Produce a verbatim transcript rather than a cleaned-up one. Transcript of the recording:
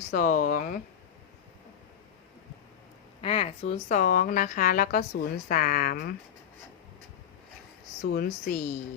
สอง อ่าศูนย์สองนะคะ แล้วก็ศูนย์สาม ศูนย์สี่